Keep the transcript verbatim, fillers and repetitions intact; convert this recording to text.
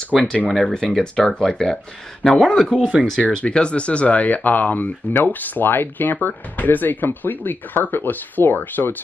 Squinting when everything gets dark like that. Now, one of the cool things here is because this is a um, no slide camper, it is a completely carpetless floor. So it's